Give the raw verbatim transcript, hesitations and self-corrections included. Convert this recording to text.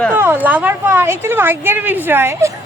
তো লাভার পাওয়া অ্যাকচুয়ালি ভাগ্যের বিষয়।